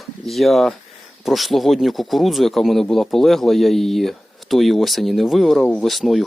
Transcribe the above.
Я прошлогодню кукурудзу, яка в мене була полегла, я її тої осені не виорав, весною.